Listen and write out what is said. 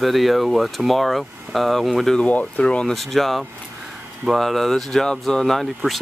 Video tomorrow when we do the walkthrough on this job. But this job's 90%